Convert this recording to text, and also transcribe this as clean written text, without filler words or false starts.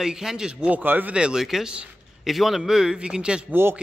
You can just walk over there, Lucas. If you want to move, you can just walk.